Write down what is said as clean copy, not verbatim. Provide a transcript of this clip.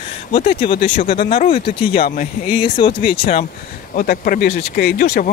Вот эти вот еще, когда нароют эти ямы, и если вот вечером вот так пробежечкой идешь, я